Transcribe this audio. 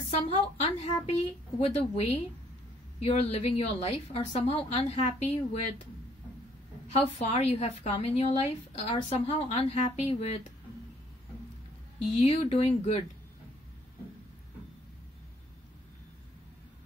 Somehow unhappy with the way you're living your life, or somehow unhappy with how far you have come in your life, or somehow unhappy with you doing good.